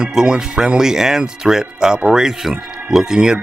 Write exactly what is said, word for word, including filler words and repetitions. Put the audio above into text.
Influence friendly and threat operations, looking at